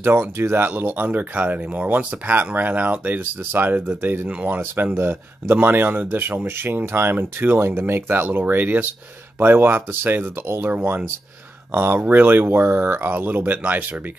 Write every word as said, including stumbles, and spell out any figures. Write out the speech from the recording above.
Don't do that little undercut anymore. Once the patent ran out, they just decided that they didn't want to spend the, the money on additional machine time and tooling to make that little radius. But I will have to say that the older ones uh, really were a little bit nicer because